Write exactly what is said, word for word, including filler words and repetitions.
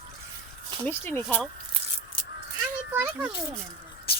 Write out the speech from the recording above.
মিষ্টি নি খাও। আমি পরে খাবো।